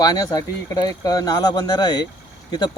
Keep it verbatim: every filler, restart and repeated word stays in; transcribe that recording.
पाण्यासाठी इकडं एक नाला बंधारा आहे, तिथं.